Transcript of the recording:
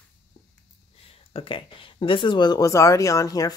Okay, this is what was already on here.